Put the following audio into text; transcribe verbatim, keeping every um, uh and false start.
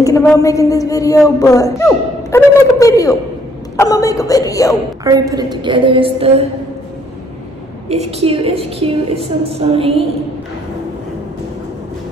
Thinking about making this video, but no, let me make a video. I'm gonna make a video. I already put it together and stuff. It's cute, it's cute, it's something.